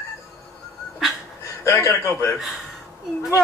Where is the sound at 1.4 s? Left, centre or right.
Left.